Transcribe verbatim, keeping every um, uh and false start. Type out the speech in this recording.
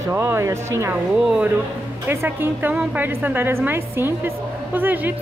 Joias, tinha ouro. Esse aqui então é um par de sandálias mais simples. Os egípcios